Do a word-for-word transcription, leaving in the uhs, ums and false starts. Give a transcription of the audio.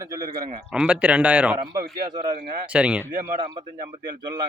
சொல்லியிருக்கிறேங்க. ஐம்பத்தி ரெண்டாயிரம். ரொம்ப வித்தியாசம் வராதுங்க. சரிங்க. இதே மாடு ஐம்பத்தஞ்சு ஐம்பத்தி ஏழு சொல்லலாம்.